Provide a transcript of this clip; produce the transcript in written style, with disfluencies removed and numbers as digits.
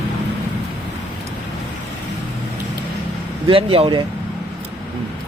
เดือนเดียวเด้